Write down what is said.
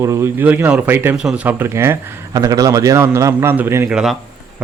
இது வரைக்கும் நான் ஒரு 5 டைம்ஸ் வந்து சாப்பிட்ருக்கேன் அந்த கடையில். மத்தியானம் வந்தேன்னா அப்படின்னா அந்த பிரியாணி கடை தான்.